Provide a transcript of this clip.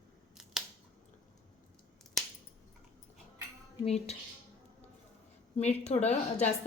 मीठ थोडं जास्त.